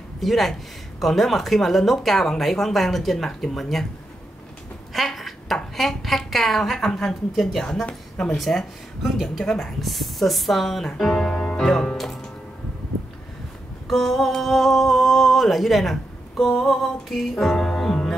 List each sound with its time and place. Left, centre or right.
0.2 s a woman's voice: centre
4.9 s a woman's voice: centre
13.8 s speech: centre